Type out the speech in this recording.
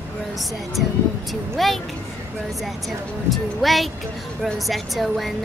Rosetta, won't you wake? Rosetta, won't you wake? Rosetta, when